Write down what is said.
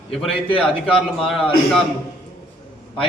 ఎవరైతే అధికారులు.